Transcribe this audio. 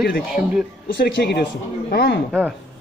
Girdik. Şimdi USR 2'ye giriyorsun. Tamam mı? He.